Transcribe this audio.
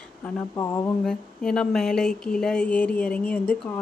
ஆனால் பாவங்க, ஏன்னா மேலே கீழே ஏறி இறங்கி வந்து.